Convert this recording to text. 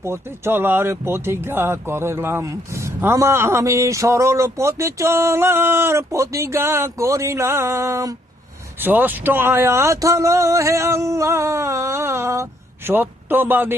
পথে চলার প্রতিজ্ঞা করলাম। আমি সরল পথে চলার প্রতিজ্ঞা করিলাম। ষষ্ঠ আয়াত হলো, হে আল্লাহ, সত্যবাদী।